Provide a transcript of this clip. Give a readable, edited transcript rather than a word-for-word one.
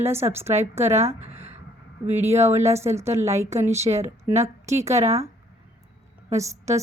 Subscribe करा. Video आवडला असेल तर लाईक आणि शेअर नक्की करा. मस्त.